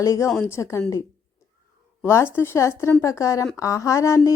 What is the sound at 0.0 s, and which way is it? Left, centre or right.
Speech, left.